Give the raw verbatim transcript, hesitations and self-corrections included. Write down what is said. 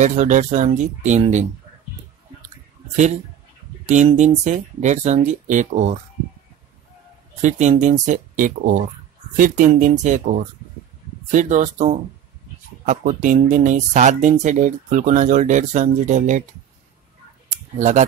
डेढ़ सौ डेढ़ सौ एम जी तीन दिन, फिर तीन दिन से डेढ़ सौ एम जी एक और, फिर तीन दिन से एक और, फिर तीन दिन से एक और, फिर दोस्तों आपको तीन दिन नहीं सात दिन से डेढ़ फ्लुकोनाजोल डेढ़ सौ M G tablet लगातार।